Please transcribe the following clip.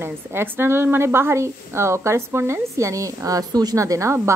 External माने बाहरी, correspondence यानी सूचना देना।